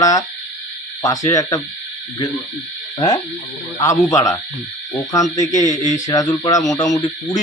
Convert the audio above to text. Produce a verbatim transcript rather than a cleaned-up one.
পাশে একটা গে- হ্যাঁ আবুপাড়া, ওখান থেকে এই সিরাজুলপাড়া মোটামুটি কুড়ি।